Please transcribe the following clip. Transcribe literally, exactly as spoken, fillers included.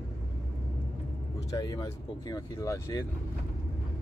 Curte aí mais um pouquinho aqui de Lajedo.